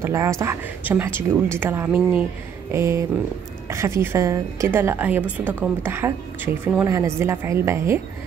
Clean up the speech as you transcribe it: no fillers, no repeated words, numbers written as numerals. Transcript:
طلعيها صح عشان ما حدش يجي يقول دي طالعه مني خفيفة كده، لا هي بصوا ده القوام بتاعها شايفين، وأنا هنزلها في علبة اهي.